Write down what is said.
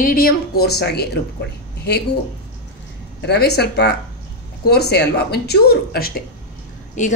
Medium ಕೋರ್ಸಾಗಿ ರುಬ್ಕೊಳ್ಳಿ. ಹೇಗೂ ರವೆ ಸ್ವಲ್ಪ ಕೋರ್ಸೆ ಅಲ್ವಾ, ಒಂಚೂರು ಅಷ್ಟೇ. ಈಗ.